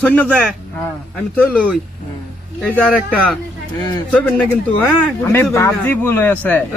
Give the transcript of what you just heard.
শূন্য যায়। হ্যাঁ। আমি তো লই। এই যে আর একটা ছইবেন না কিন্তু, হ্যাঁ? আমি বাবজি ভুল হয়েছে।